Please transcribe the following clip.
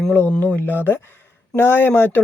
ഒന്നുമില്ലാതെ ന്യായമായിട്ടുള്ള.